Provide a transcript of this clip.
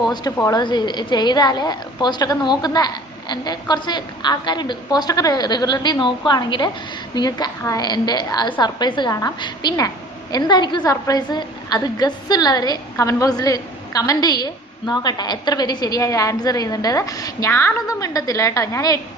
Post follow ചെയ്താൽ, പോസ്റ്റൊക്കെ നോക്കുന്ന എന്റെ കുറച്ച് ആൾക്കാരുണ്ട്. പോസ്റ്റൊക്കെ റെഗുലർലി നോക്കുവാണെങ്കിൽ നിങ്ങൾക്ക് എന്റെ ആ സർപ്രൈസ് കാണാം. പിന്നെ എന്തായിരിക്കും സർപ്രൈസ്? അത് ഗസ് ഉള്ളവർ കമൻറ്റ് ബോക്സിൽ കമൻറ്റ് ചെയ്യ്, നോക്കട്ടെ എത്ര പേര് ശരിയായി ആൻസർ ചെയ്യുന്നുണ്ട്. ഞാനൊന്നും മിണ്ടത്തില്ല കേട്ടോ. ഞാൻ.